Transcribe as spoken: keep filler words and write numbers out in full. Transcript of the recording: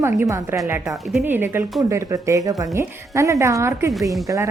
ഭംഗി മാത്രമല്ല കേട്ടോ, ഇതിന്റെ ഇലകൾക്കും ഉണ്ട് ഒരു പ്രത്യേക ഭംഗി. നല്ല dark green colour.